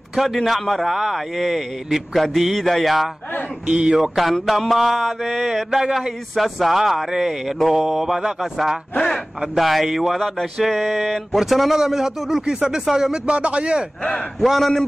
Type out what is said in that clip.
Ka dhinac maraaye dhibka diidaya iyo kan dhammaadee dhagah isa saare dhoobada Qasa hadday wada dhasheen. War janannada mid hadduu dhulkiisa dhisaayo mid baa dhacayee, waana nin.